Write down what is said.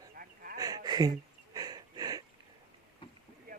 ขึ้น